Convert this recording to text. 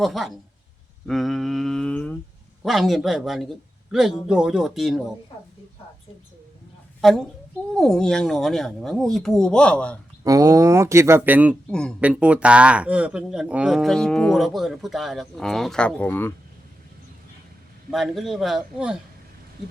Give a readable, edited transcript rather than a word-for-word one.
บ่ฟัน อืม วางมีดไปบาดนี้ก็เลยโยโยตีนออก อันงูอีหยังหนอเนี่ยว่างูอีปูบ่วะ โอ้คิดว่าเป็น อืม เป็นปูตา เออเป็นอัน อ๋อ เออใส่อีปูเราเอิ้นผู้ตายแล้ว อ๋อครับผม บ้านก็เลยว่าโอ้ย